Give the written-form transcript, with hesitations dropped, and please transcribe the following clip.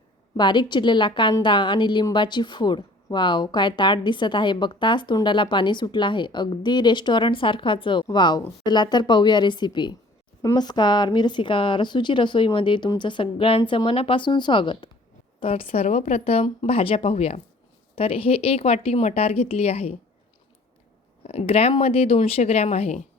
बारीक चिरलेला कांदा आणि लिंबाची फोड. वाव, काय ताट दिसत आहे, बघताच तोंडाला पाणी सुटलं आहे. अगदी रेस्टॉरंटसारखाच. वाव. चला तर पाहूया रेसिपी. नमस्कार, मी रसिका, रसूची रसोईमध्ये तुमचं सगळ्यांचं मनापासून स्वागत. तर सर्वप्रथम भाज्या पाहूया. तर हे एक वाटी मटार घेतली आहे, ग्रॅममध्ये 200 ग्रॅम आहे.